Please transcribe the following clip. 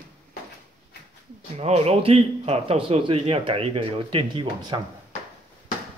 然后楼梯啊，到时候这一定要改一个有电梯往上。